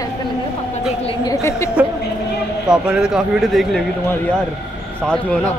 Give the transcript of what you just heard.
ऐसा लगेगा पापा देख लेंगे। पापा ने तो काफ़ी वीडियो देख ली होगी तुम्हारी यार, साथ में हो ना।